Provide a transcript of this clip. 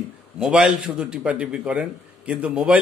Mobile শুধু টিপাটিপি করেন, কিন্তু মোবাইল।